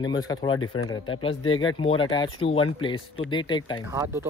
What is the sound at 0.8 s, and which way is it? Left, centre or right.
Speech, left.